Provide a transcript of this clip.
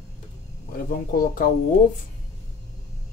Agora vamos colocar o ovo.